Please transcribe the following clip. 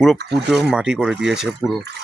পুরো পুজো মাটি করে দিয়েছে পুরো।